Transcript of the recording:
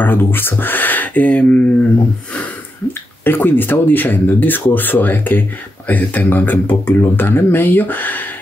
D'Urso. E quindi stavo dicendo, il discorso è che, tengo anche un po' più lontano è meglio.